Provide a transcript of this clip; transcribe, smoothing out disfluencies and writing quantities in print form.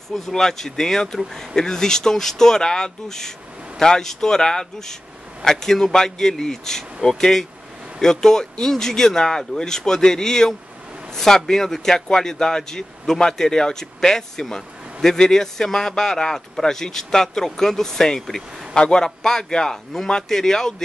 Parafuso lá de dentro, eles estão estourados, tá? Estourados aqui no Bakelite, ok? Eu tô indignado. Eles poderiam, sabendo que a qualidade do material é péssima, deveria ser mais barato para a gente estar trocando sempre. Agora, pagar no material